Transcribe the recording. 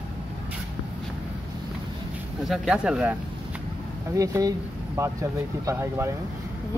अच्छा, क्या चल रहा है? अभी ऐसे ही बात चल रही थी पढ़ाई के बारे में।